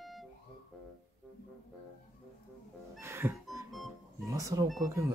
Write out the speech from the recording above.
今更追っかけるの。